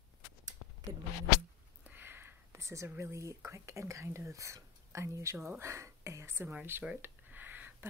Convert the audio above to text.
Good morning. This is a really quick and kind of unusual ASMR short, but